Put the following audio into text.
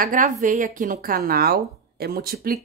Já gravei aqui no canal, multiplicando.